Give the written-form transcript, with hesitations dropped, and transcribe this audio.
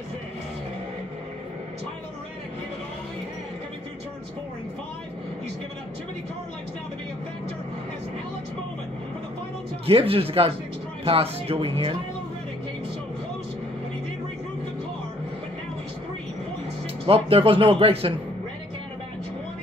Tyler Reddick gave it all he had coming through turns 4 and 5. He's given up too many car lengths now to be a factor as Alex Bowman for the final time. Gibbs just got past Joey Hand. Tyler Reddick came so close, but he did regroup the car, but now he's 3.6. Well, there goes Noah Gragson. Reddick had about 20.